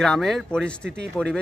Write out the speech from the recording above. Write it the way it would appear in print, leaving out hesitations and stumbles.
গ্রামের পরিস্থিতি পরিবেশ।